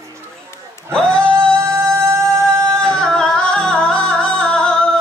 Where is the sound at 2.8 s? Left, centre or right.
Centre.